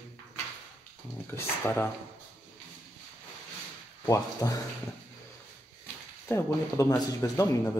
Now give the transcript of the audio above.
Jakaś stara płachta. Tutaj ogólnie podobno jacyś bezdomni nawet.